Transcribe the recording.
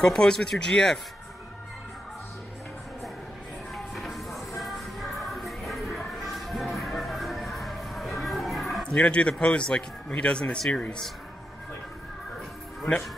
Go pose with your GF. You got to do the pose like he does in the series. No.